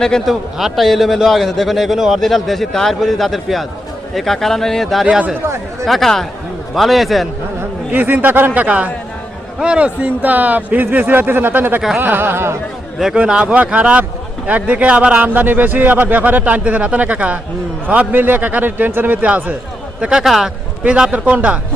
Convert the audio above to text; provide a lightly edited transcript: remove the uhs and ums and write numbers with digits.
কিন্তু হাটটা এলোমেলো হয়ে গেছে। দেখুন, এগুলো অরিজিনাল দেশি তারপরে জাতের পেঁয়াজ। এই কাকারা নিয়ে দাঁড়িয়ে আছে। কাকা ভালোই আছেন? কি চিন্তা করেন কাকা? আরে চিন্তা পিস বেশি হতেছে না তাই না কাকা? দেখুন আবহাওয়া খারাপ একদিকে, আবার আমদানি বেশি, আবার ব্যাপারে টানতেছে না তাই না কাকা? সব মিলিয়ে কাকার টেনশনের ভিতরে আছে। তো কাকা পিস আপনার কোনটা?